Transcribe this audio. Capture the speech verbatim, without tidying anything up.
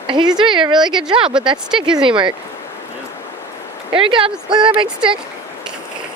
He's doing a really good job with that stick, isn't he, Mark? Yeah. Here he comes. Look at that big stick.